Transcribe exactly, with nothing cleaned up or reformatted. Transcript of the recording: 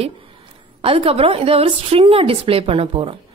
அதுக்கப்புறம் இதை ஒரு ஸ்ட்ரிங்காக டிஸ்பிளே பண்ண போகிறோம்.